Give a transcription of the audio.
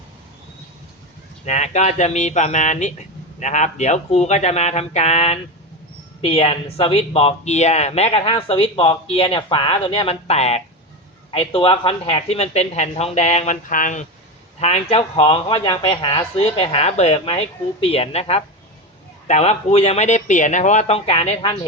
นะก็จะมีประมาณนี้นะครับ เดี๋ยวครูก็จะมาทำการ เปลี่ยนสวิตช์บอกเกียร์แม้กระทั่งสวิตช์บอกเกียร์เนี่ยฝาตัวเนี้ยมันแตก ไอตัว contact ที่มันเป็นแผ่นทองแดงมันพัง ทางเจ้าของเขายังไปหาซื้อไปหาเบิกมาให้ครูเปลี่ยนนะครับ แต่ว่าครูยังไม่ได้เปลี่ยนนะเพราะว่าต้องการให้ท่าน